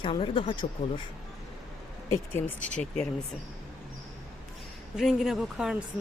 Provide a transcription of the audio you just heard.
İmkanları daha çok olur ektiğimiz çiçeklerimizin. Rengine bakar mısınız?